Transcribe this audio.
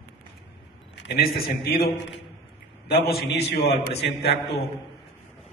En este sentido, damos inicio al presente acto.